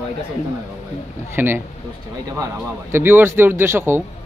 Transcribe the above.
এটা চলতো না ভাই। এখানে। 10 টাকা, এটা ভাড়া বাবা। তো ভিউয়ার্সদের উদ্দেশ্য কও।